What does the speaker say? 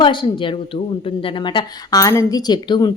సంభాషణ జరుగుతూ ఉంటుందన్నమాట. ఆనంది చెప్తూ ఉంటుంది.